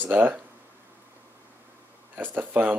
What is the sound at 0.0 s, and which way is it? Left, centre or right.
Speech, right.